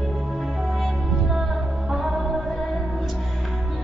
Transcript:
With my heart and